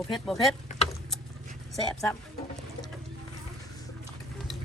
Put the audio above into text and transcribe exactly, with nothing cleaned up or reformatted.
บ่เผ็ดบ่เผ็ด แซ่บซ้ำ